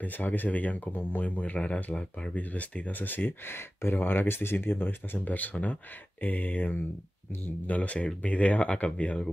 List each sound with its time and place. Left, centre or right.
0.0 s speech: left